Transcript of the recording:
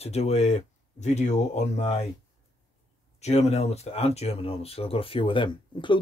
To do a video on my German helmets that aren't German helmets, because I've got a few of them, including